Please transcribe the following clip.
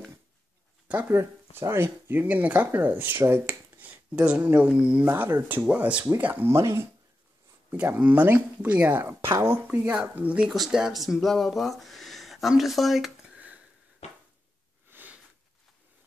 Copyright. Sorry, you're getting a copyright strike. It doesn't really matter to us. We got money. We got money. We got power. We got legal status and blah, blah, blah. I'm just like,